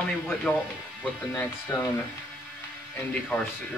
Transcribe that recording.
Me what the next IndyCar.